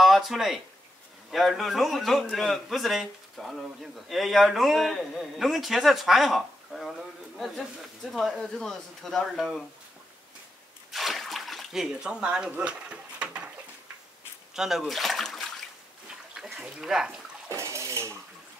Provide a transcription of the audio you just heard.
拿出来，要弄，不是的，哎，要弄根铁水穿一下。这套是投到二楼，耶，装满了不？装到不？还有噻。